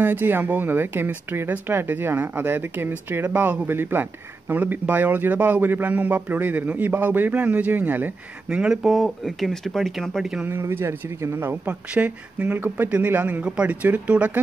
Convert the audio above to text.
ചെയ്യാൻ പോകുന്നത് കെമിസ്ട്രിയുടെ സ്ട്രാറ്റജിയാണ്. അതായത് കെമിസ്ട്രിയുടെ ബാഹുബലി പ്ലാൻ. നമ്മൾ ബയോളജിയുടെ ബാഹുബലി പ്ലാൻ മുമ്പ് അപ്ലോഡ് ചെയ്തിരുന്നു. ഈ ബാഹുബലി പ്ലാൻ എന്ന് വെച്ച് കഴിഞ്ഞാൽ നിങ്ങളിപ്പോൾ കെമിസ്ട്രി പഠിക്കണം പഠിക്കണം നിങ്ങൾ വിചാരിച്ചിരിക്കുന്നുണ്ടാവും. പക്ഷേ നിങ്ങൾക്ക് പറ്റുന്നില്ല. നിങ്ങൾക്ക് പഠിച്ചൊരു തുടക്കം.